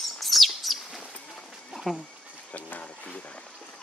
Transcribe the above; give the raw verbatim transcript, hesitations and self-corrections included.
ចំណាទៅទៀត។